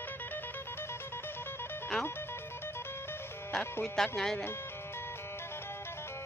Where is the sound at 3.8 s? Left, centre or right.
Centre.